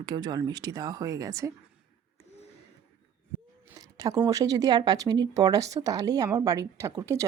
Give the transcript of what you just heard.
কেউ জল মিষ্টি দেওয়া হয়ে গেছে। ঠাকুরমশাই যদি আর 5 মিনিট পর আসতো তাহলেই আমার বাড়ির ঠাকুরকে জল।